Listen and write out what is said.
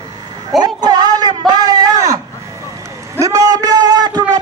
Huko hali mbaya. Nimeambia watu na